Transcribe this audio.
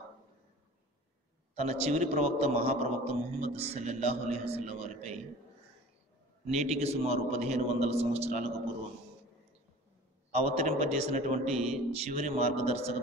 తన చివరి ప్రవక్త మహాప్రవక్త ముహమ్మద్ సల్లల్లాహు అలైహి వసల్లం వారిపై నేటికి సుమారు 1500 సంవత్సరాలకు పూర్వం అవతరింపజేసినటువంటి చివరి మార్గదర్శక.